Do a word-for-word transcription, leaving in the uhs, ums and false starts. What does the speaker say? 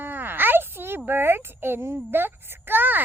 I see birds in the sky.